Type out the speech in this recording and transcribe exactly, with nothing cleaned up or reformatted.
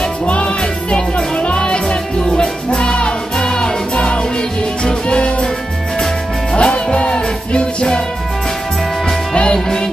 Why save no more lives and do it now, now, now. We need to build a better future. And we